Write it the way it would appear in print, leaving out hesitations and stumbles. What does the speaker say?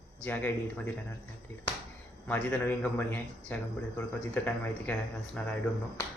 ज्या काही डेटमध्ये राहणार त्या डेट. माझी तर नवीन कंपनी आहे, ज्या कंपनीत करतो तिथं काय माहिती काय असणार, I don't know.